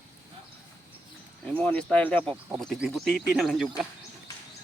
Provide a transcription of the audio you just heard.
Imo ni style dia pabutiti-butiti na lang jud ka.